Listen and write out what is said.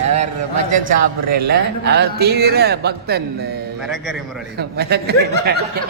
அவர் மஞ்சள் சாப்பிட்ற இல்ல, அவர் தீவிர பக்தன். மரக்கறி முரளி. மரக்கறி.